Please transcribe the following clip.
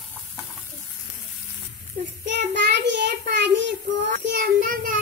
उसके बाद ये पानी को के अंदर।